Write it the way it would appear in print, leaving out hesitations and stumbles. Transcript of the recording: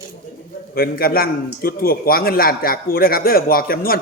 เพิ่นกำลังจุดธูปขอเงินล้านจากปู่นะครับเด้อบอกจำนวน